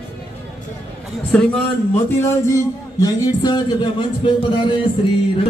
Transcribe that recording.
श्रीमान मोतीलाल जी जांगीड़ सर कृपया मंच पे पधारे। श्री।